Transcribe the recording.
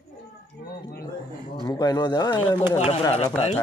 મુકાઈ ન જાય, મારે લફરા લફરા થાય.